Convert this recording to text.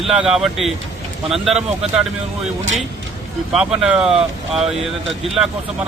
జిల్లా కాబట్టి మనందరం ఒకతాటి మీద ఉండి ఈ పాపన ఏదైతే జిల్లా కోసం మన.